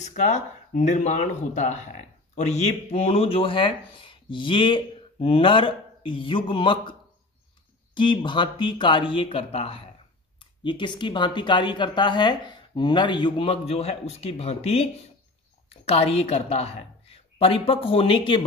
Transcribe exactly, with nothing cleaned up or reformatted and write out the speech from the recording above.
इसका निर्माण होता है। और ये पुमणु जो है ये नर युग्मक की भांति कार्य करता है। ये किसकी भांति कार्य करता है? नर युग्मक जो है उसकी भांति कार्य करता है। परिपक्व होने के।